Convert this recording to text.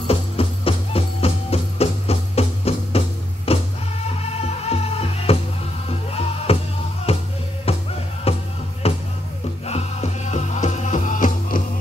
(no speech)